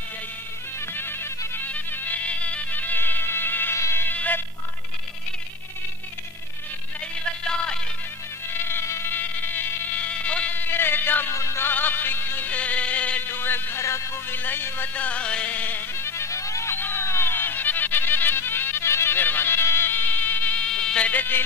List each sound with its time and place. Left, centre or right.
0.7 s music: left
1.7 s music: centre
8.6 s mosquito: left
11.3 s music: left
11.7 s a sound: left
21.1 s a sound: left